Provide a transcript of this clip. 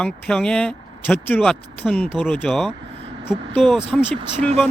양평의 젖줄 같은 도로죠. 국도 37번.